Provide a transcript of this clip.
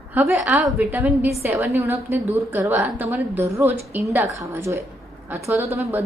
હવે આ વિટામિન B7ની ઉણપને દૂર કરવા તમારે દરરોજ ઈંડા ખાવા જોઈએ અથવા તો તમે.